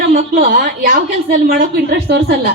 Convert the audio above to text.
ಮಕ್ಕಳು ಯಾವ ಕೆಲಸದಲ್ಲಿ ಮಾಡೋಕ್ಕೂ ಇಂಟ್ರೆಸ್ಟ್ ತೋರ್ಸಲ್ಲ.